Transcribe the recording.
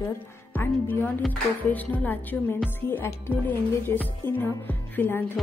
And beyond his professional achievements, he actively engages in a philanthropy.